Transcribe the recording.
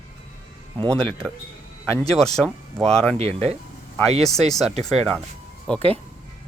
3 litre, 5 വർഷം warranty ഉണ്ട്. ISI certified ആണ്. ഓക്കെ.